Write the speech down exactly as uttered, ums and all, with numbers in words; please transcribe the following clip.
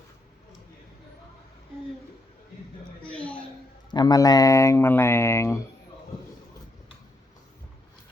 อืม อ่ะแมลงแมลง